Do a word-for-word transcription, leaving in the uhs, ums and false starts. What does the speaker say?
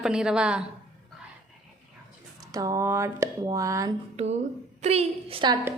பண்ணிடவா? Start. One two three start.